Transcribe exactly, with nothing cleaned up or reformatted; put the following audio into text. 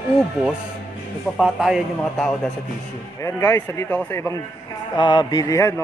Ubos, nagpapatayan yung mga tao dahil sa tissue. Ayan guys, nandito ako sa ibang uh, bilihan, no?